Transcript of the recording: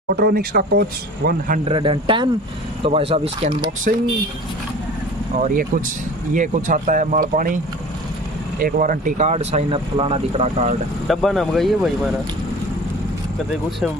मोट्रोनिक्स का कोच 110। तो भाई साहब इसकी अनबॉक्सिंग, और ये कुछ आता है माल पानी, एक warranty card, sign up फलाना दिखड़ा कार्ड। डब्बा नाम का ये भाई हमारा कदे गुस्से।